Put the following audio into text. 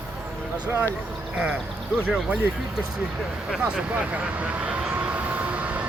На жаль, дуже в малій кількості одна собака.